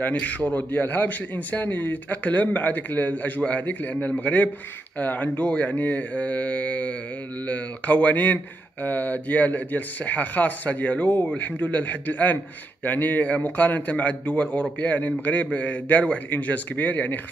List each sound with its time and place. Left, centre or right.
0.0 s a man's voice: left